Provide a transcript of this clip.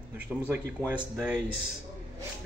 Nós estamos aqui com o S10.